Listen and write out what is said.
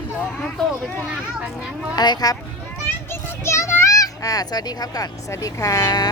น้องโตไปช่วยน้ำปันยังบ่ อะไรครับ สวัสดีครับก่อน สวัสดีครับ